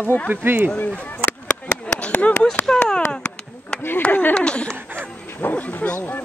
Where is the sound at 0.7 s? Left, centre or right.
Left.